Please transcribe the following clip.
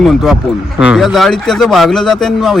म्हणतो आपण, त्या जाळीत त्याचं भागलं जातं.